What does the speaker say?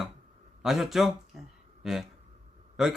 아셨죠? 예.